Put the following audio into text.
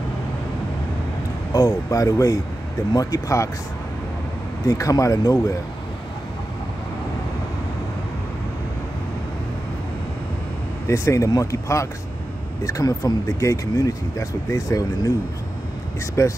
Oh, by the way, the monkeypox didn't come out of nowhere. They're saying the monkeypox is coming from the gay community. That's what they say on the news, especially.